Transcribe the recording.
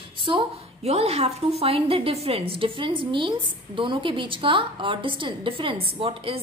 So you all have to find the difference. Difference means दोनों के बीच का distance, difference. What is